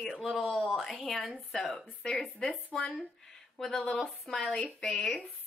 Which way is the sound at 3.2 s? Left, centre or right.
Centre.